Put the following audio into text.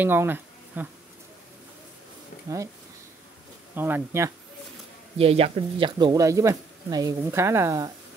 Ngon nè. Đấy, ngon lành nha. Về giặt giặt rượu lại giúp em. Này cũng khá là.